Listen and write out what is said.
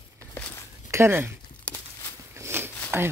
Кана.